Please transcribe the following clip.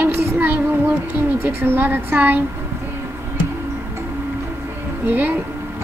It's not even working. It takes a lot of time. And then.